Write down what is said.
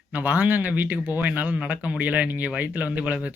நான் வாங்கங்க வீட்டுக்கு போவோம், என்னால நடக்க முடியல. நீங்க வயித்துல வந்து இவ்வளவு